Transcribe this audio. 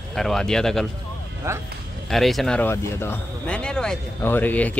हरवा दिया था कल। हाँ? अरे इसने हरवा दिया था। मैंने हरवाए थे। और ये।